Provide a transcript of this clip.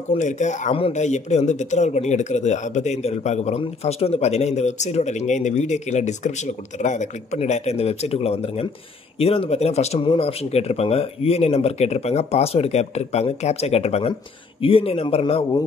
அக்கௌண்ட்டில் இருக்க அமௌண்ட்டை எப்படி வந்து வித்ட்ராவல் பண்ணி எடுக்கிறது அதை பற்றி இந்த வீடியோவில் பார்க்க போகிறோம். ஃபஸ்ட்டு வந்து பார்த்தீங்கன்னா இந்த வெப்சைட்டோட லிங்கை இந்த வீடியோ கீழே டிஸ்கிரிப்ஷனில் கொடுத்துட்றேன். அதை கிளிக் பண்ணி டேரெக்டாக இந்த வெப்சைட்டுக்குள்ளே வந்துருங்க. இதில் வந்து பார்த்தீங்கன்னா ஃபஸ்ட்டு 3 ஆப்ஷன் கேட்டிருப்பாங்க. யூஎன்ஏ நம்பர் கேட்டிருப்பாங்க, பாஸ்வேர்டு கேட்டிருப்பாங்க, கேப்சா கேட்டிருப்பாங்க. யூஎன்ஏ நம்பர்னா